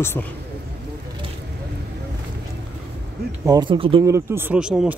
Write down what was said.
Достор, артыңкы дөңгөлөктү срочно.